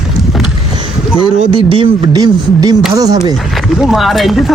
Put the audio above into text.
এই রোদি ডিম ডিম ডিম ভাজা যাবে। শুধু মার।